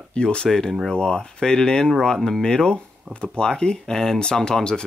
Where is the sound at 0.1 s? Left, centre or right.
Left.